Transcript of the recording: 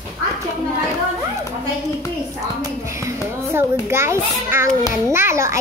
So guys, ang nanalo ay